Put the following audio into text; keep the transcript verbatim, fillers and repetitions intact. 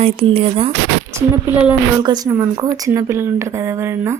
అవుతుంది కదా. చిన్న పిల్లలను తోలుకొచ్చినాం అనుకో, చిన్న పిల్లలు ఉంటారు కదా ఎవరైనా.